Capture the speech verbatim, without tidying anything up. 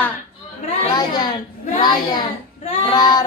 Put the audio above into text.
Brian, Brian, ra.